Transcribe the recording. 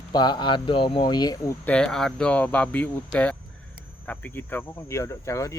Ado monyet ute, ado babi ute. Tapi kito pun dio dok caro dio.